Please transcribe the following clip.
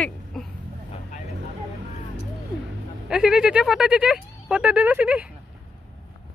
Sini Cece, foto Cece. Foto dulu sini.